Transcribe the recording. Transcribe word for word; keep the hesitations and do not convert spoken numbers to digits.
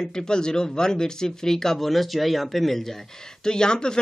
Triple zero one B T C free का bonus जो है यहाँ पे मिल जाए। तो यहाँ पे।